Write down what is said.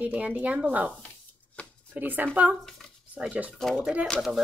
Dandy envelope. Pretty simple. So I just folded it with a little.